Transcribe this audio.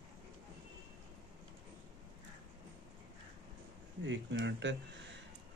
एक मिनट।